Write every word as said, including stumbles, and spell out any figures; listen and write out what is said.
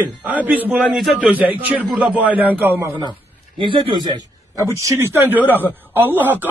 Ha, biz buna necə dözək? İki il burada bu ailənin qalmağına. Necə dözək? Ya bu kişilikdən deyir axı. Allah haqqı.